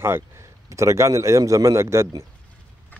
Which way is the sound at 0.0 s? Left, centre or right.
Right.